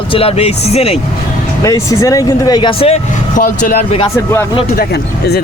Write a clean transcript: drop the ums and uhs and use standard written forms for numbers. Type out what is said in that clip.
চলে আসবে এই সিজনেই কিন্তু এই গাছে ফল চলে আসবে। গাছের গোড়াগুলো একটু দেখেন, এই যে।